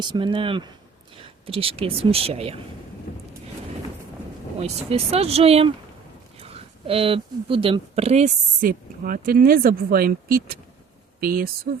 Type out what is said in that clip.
Мене трішки смущає. Ось висаджуємо. Будемо присипати, не забуваємо підписувати.